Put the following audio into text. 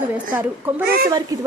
వేస్తారు. కుంభరాశి వారికి.